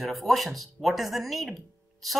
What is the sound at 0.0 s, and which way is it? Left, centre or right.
A woman's voice, centre.